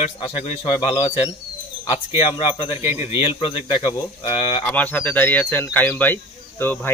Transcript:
আশা করি সবাই ভালো আছেন। আজকে আমরা আপনাদেরকে একটি রিয়েল প্রজেক্ট দেখাবো। আমার সাথে দাঁড়িয়ে আছেন কায়ুম ভাই। তো ভাই।